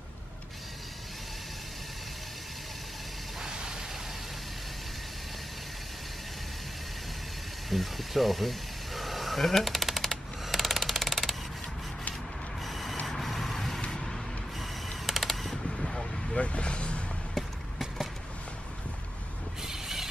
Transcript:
Je doet het goed zelf, hè? Direct.